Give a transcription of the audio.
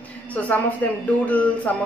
So some of them doodle, some